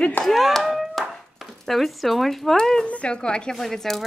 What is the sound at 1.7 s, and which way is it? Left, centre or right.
Speech, centre.